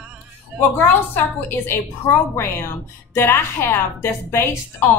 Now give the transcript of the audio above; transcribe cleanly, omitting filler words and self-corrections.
Well, Girl Circle is a program that I have that's based on